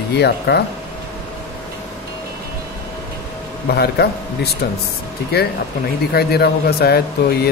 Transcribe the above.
ये आपका बाहर का डिस्टेंस, ठीक है, आपको नहीं दिखाई दे रहा होगा शायद, तो ये।